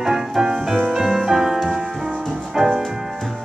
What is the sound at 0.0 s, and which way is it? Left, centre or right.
Music, centre.